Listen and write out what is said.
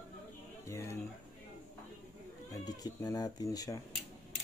Yan. Nadikit na natin siya.